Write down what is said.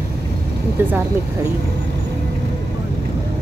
इंतज़ार में खड़ी हूँ।